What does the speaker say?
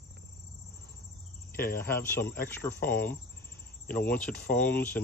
Okay, I have some extra foam. You know, once it foams and